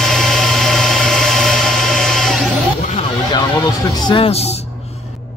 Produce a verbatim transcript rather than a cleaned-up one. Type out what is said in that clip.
Wow, we got a little success.